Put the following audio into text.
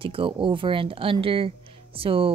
To go over and under. So